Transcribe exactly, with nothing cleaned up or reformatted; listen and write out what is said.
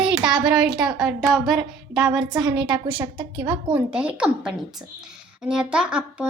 Dabur oil टा डाबर डाबरचं हनी टाकू शकता किंवा कोणत्याही कंपनीचं. आणि आता आपण.